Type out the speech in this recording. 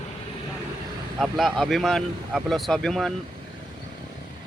आपला अभिमान, आपला स्वाभिमान.